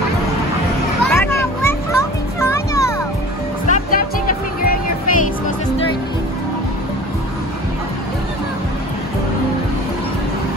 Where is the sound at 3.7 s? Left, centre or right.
Left.